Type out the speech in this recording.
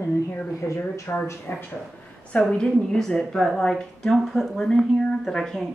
In here because you're charged extra. So we didn't use it, but like, don't put linen here that I can't.